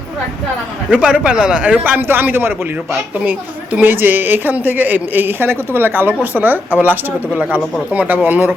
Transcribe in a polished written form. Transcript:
রূপা রূপা না না রূপা, আমি তোমার বলি রূপা, তুমি তুমি এই যে এখান থেকে এখানে কতগুলো কালো পড়ছো না, আবার লাস্টে কতগুলো কালো পড়ো, তোমারটা আবার অন্যরকম।